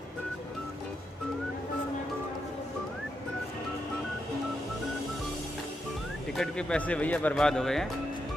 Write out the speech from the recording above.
Ticket के पैसे भैया बर्बाद हो गए हैं।